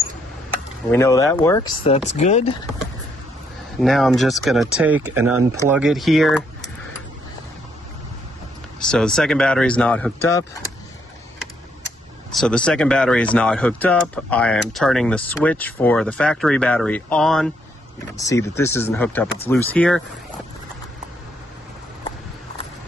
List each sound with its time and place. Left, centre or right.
0.9 s speech: centre
3.8 s speech: centre
5.1 s speech: right
5.7 s speech: centre
8.7 s speech: centre
12.3 s speech: centre